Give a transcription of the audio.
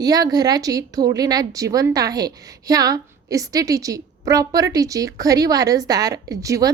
या घराची थोरली नात जिवंत आहे. ह्या इस्टेटीची, प्रॉपर्टीची खरी वारसदार जिवंत.